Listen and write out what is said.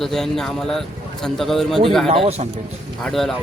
त्यांनी आम्हाला संत कबीरमध्ये गाड्या कोणी नावं सांग त्यांची. आडव्या लावलं.